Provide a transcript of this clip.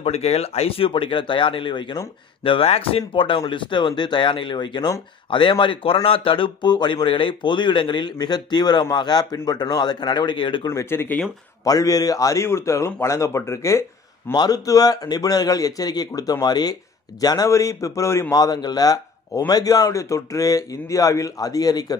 படுக்கைகள், ஐசியூ படுக்கைகளை தயார் நிலையில் வைக்கணும். இந்த வேக்சின் போட்டவங்க லிஸ்ட்டை வந்து தயார் நிலையில் வைக்கணும். அதே மாதிரி கொரோனா தடுப்பு வழிமுறைகளை பொது இடங்களில் மிக தீவிரமாக பின்பற்றணும். அதற்கு நடவடிக்கை எடுக்கணும் எச்சரிக்கையும் பல்வேறு அறிவுறுத்தல்களும் வழங்கப்பட்டிருக்கு. மருத்துவ நிபுணர்கள் எச்சரிக்கை கொடுத்த மாதிரி ஜனவரி பிப்ரவரி மாதங்களில் ஒமைக்ரானுடைய தொற்று இந்தியாவில் அதிகரிக்க